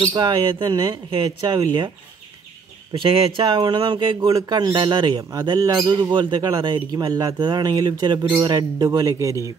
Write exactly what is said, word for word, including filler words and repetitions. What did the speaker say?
ഇപ്പോൾ ആയാൽ തന്നെ ഹേച്ചാവില്ല. പക്ഷേ ഹേച്ചാവണ നമുക്ക് എഗ്ഗുകൾ കണ്ടാലറിയാം. അതല്ലാതെ ഇതുപോലത്തെ കളറായിരിക്കും. അല്ലാത്തതാണെങ്കിലും ചിലപ്പോൾ ഒരു റെഡ് പോലെയൊക്കെ ആയിരിക്കും.